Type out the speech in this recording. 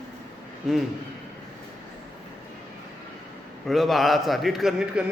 ळ बाळाचा. नीट कर, नीट कर.